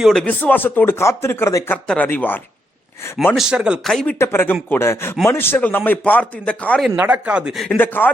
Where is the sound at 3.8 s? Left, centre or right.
Centre.